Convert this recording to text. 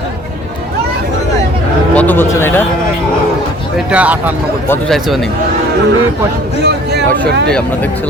কত বলছেন এটা? এটা 58। কত চাইছে উনি? উনি 65। আমরা দেখছিলাম।